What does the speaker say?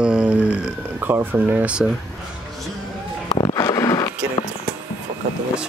Car from NASA. Getting the fuck out the way.